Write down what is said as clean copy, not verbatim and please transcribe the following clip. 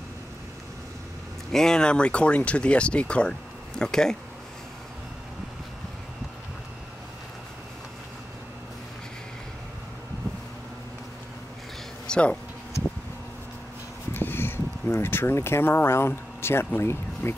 And I'm recording to the SD card, okay? So, I'm going to turn the camera around gently, make